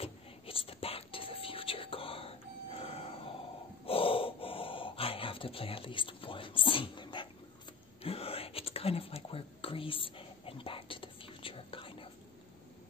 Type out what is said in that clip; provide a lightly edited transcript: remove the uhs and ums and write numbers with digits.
It's the Back to the Future car. Oh, I have to play at least one scene in that movie. It's kind of like where Grease and Back to the Future kind of.